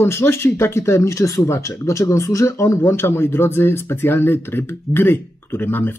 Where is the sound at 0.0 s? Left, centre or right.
Left.